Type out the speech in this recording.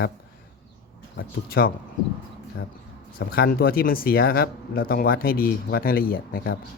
วัดทุกช่อง ครับสำคัญตัวที่มันเสียครับ เราต้องวัดให้ดีวัดให้ละเอียดนะครับ